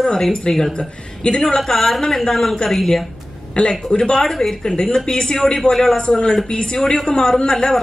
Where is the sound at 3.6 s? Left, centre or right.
Left.